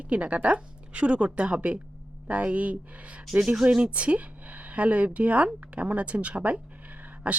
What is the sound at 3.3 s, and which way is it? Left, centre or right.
Speech, centre.